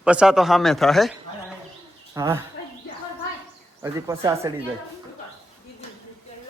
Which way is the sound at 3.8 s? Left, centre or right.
Centre.